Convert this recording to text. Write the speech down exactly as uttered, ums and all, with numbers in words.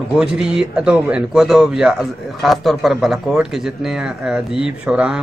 गोजरी अदब, हिंदको अदब या ख़ास तौर पर बालाकोट के जितने अदीब शुरा।